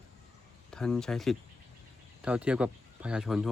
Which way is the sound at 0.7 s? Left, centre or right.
Centre.